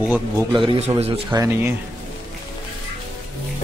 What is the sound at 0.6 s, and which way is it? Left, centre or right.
Speech, right.